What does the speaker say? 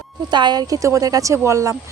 তো তাই আর কি তোমাদের কাছে বললাম।